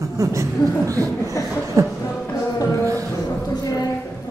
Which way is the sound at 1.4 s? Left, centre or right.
Left.